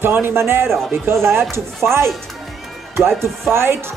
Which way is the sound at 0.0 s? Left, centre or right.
Right.